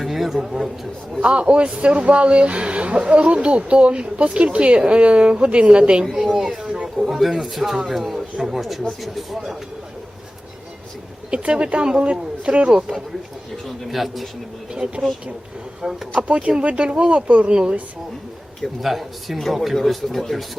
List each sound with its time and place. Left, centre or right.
0.0 s a sound: centre
1.2 s speech: right
6.3 s a man's voice: centre
11.3 s speech: right
13.8 s a man's voice: centre
14.8 s speech: right
15.8 s a man's voice: centre
16.1 s speech: right
18.8 s a man's voice: centre